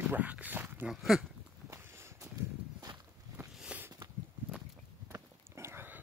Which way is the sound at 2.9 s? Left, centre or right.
Right.